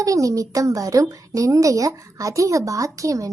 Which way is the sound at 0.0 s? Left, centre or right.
Right.